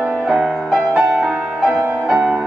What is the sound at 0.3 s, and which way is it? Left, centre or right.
Music, centre.